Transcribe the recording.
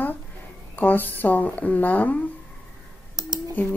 06 ini.